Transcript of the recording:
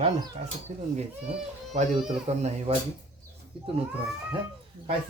आलं का असं फिरून घ्यायचं. हं. वादी उतरवताना हे वादी इथून उतरवायचं. हां, काय?